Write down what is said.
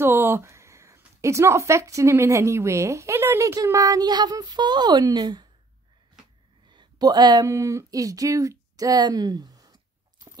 So it's not affecting him in any way. Hello, little man, you having fun? But he's due.